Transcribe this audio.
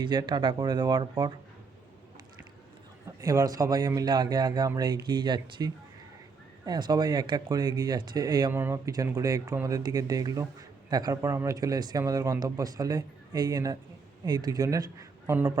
Tata করে দেওয়ার পর এবার সবাই মিলে আগে আগে আমরা এগিয়ে যাচ্ছি। হ্যাঁ, সবাই এক এক করে এগিয়ে যাচ্ছে। এই আমার মা পিছন ঘুরে একটু আমাদের দিকে দেখলো, দেখার পর আমরা চলে এসেছি আমাদের গন্তব্যস্থলে। এই দুজনের অন্য।